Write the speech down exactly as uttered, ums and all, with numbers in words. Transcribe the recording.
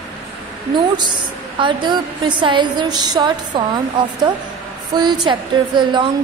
Notes are the precise or short form of the full chapter of the long.